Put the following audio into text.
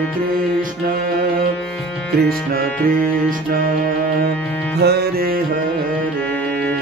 Krishna Krishna Krishna Hare Hare.